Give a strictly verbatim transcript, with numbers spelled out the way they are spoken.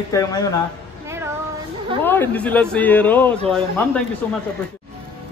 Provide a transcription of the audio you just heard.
Kayo ngayon ha? Meron. Wow, hindi sila zero. So ayun, ma'am, thank you so much. Appreciate.